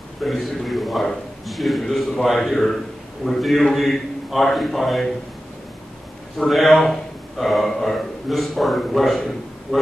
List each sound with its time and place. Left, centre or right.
0.2 s a man's voice: centre
6.3 s speech: centre